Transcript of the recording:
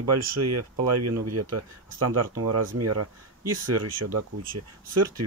Небольшие, в половину где-то стандартного размера. И сыр еще до кучи. Сыр.